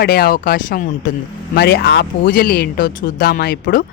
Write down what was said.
పడే అవకాశం ఉంటుంది. మరి ఆ పూజలు ఏంటో చూద్దామా ఇప్పుడు.